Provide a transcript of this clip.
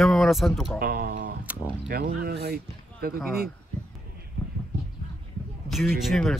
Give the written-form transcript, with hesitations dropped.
山村さんとか。ああ、山村が行った時に 11年ぐらい。